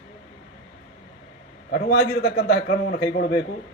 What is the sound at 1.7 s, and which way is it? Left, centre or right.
A man's voice, left.